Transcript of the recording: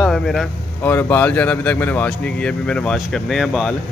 है मेरा। और बाल जो है ना अभी तक मैंने वॉश नहीं किया, अभी मैंने वॉश करने हैं बाल।